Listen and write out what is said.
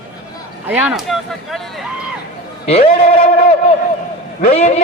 అయాను. 7వ రౌండ్ 1000.